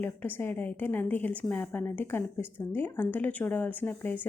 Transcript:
Left side అయితే Nandi hills map అనేది కనిపిస్తుంది. అందులో చూడవలసిన ప్లేసెస్.